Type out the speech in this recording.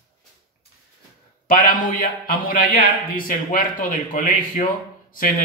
Para amurallar, dice, el huerto del colegio, se